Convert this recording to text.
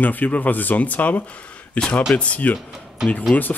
A4-Blatt, was ich sonst habe. Ich habe jetzt hier eine Größe.